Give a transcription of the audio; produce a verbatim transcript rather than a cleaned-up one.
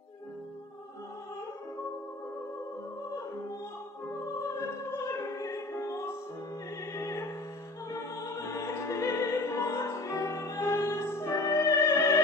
(no speech)